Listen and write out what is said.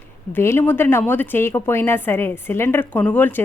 వేలిముద్ర నమోదు చేయకపోయినా సరే సిలిండర్ కొనుగోలు.